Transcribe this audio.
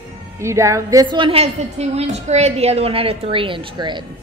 You don't. This one has the 2-inch grid. The other one had a 3-inch grid.